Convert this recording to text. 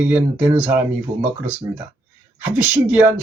되는 사람이고 막 그렇습니다. 아주 신기한.